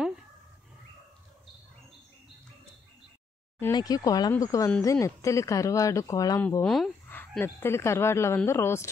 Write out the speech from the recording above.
இன்றைக்கி குழம்புக்கு வந்து நெத்தலி கருவாடு குழம்பும், நெத்தலி கருவாடில் வந்து ரோஸ்ட்.